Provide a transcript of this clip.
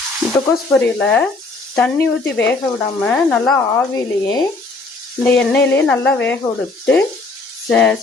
முட்டைக்கோஸ் பொரியலை தண்ணி ஊற்றி வேக விடாமல் நல்லா ஆவிலேயே இந்த எண்ணெயிலேயே நல்லா வேக விட்டு.